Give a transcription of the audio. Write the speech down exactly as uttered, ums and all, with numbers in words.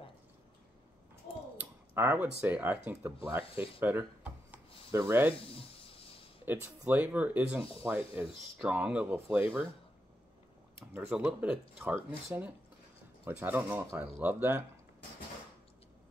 I would say I think the black tastes better. The red, its flavor isn't quite as strong of a flavor. There's a little bit of tartness in it, which I don't know if I love that.